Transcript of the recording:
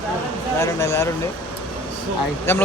എല്ലാവരും ഉണ്ട്, എല്ലാവരും ഉണ്ട്. നമ്മൾ.